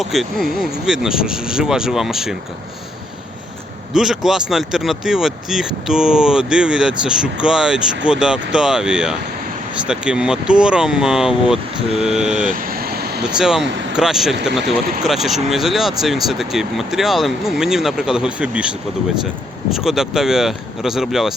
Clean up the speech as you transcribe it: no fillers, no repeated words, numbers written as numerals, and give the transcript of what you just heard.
Ну, видно, що жива-жива машинка. Дуже класна альтернатива ті, хто дивляться, шукають Шкода Октавія з таким мотором. От, то це вам краща альтернатива. Тут краща шумоізоляція, він все-таки матеріалом. Ну, мені, наприклад, Гольфи більше подобається. Шкода Октавія розроблялася.